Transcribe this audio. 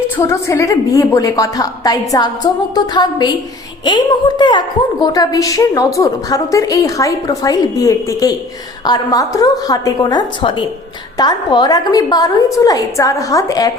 ছোট ছেলের বিয়ে বলে কথা, তাই জাঁকজমক তো থাকবেই। এই মুহূর্তে এখন গোটা বিশ্বের নজর ভারতের এই হাই প্রোফাইল বিয়ের দিকেই। আর মাত্র হাতে গোনা 6 দিন, তারপর আগামী 12ই জুলাই চার হাত এক।